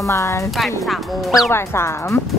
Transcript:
มาณ บ่าย 3 โมง เออบ่าย 3